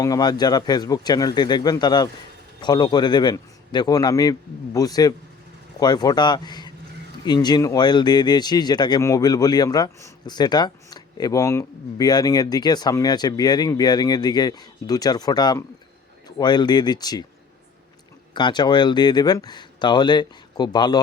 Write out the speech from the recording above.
আমার যারা ফেসবুক চ্যানেলটি দেখবেন তারা ফলো করে দেবেন। দেখুন, আমি বুশে কয় ফোঁটা ইঞ্জিন অয়েল দিয়ে দিয়েছি, যেটাকে মোবিল বলি আমরা সেটা। এবং বিয়ারিংয়ের দিকে সামনে আছে বিয়ারিং, বিয়ারিংয়ের দিকে 2-4 ফোঁটা অয়েল দিয়ে দিচ্ছি। কাঁচা অয়েল দিয়ে দেবেন, তাহলে খুব ভালো।